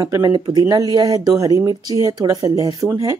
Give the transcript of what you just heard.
यहाँ पर मैंने पुदीना लिया है, 2 हरी मिर्ची है, थोड़ा सा लहसुन है।